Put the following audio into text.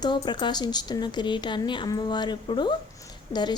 ప్రకాశించుతున్న కిరీటాన్ని అమ్మవారు ఎప్పుడు ధరిస్తారు.